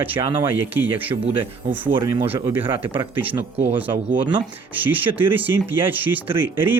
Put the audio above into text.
Хачанова, який, якщо буде у формі, може обіграти практично кого завгодно. 6-4, 7-5, 6-3.